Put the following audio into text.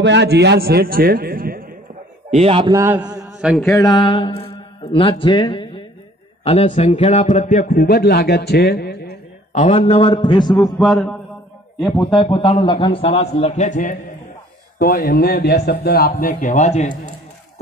હવે આ જીઆર શેઠ છે, એ આપણા સંખેડાના જ છે અને સંખેડા પ્રત્યે ખૂબ જ લાગત છે. અવારનવાર ફેસબુક પર એ પોતાનું લખન સરસ લખે છે, તો એમને બે શબ્દ આપને કહેવા છે.